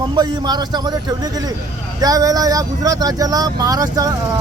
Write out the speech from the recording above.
मुंबई ही महाराष्ट्रामध्ये ठेवली गेली, त्यावेळेला या गुजरात राज्याला महाराष्ट्र.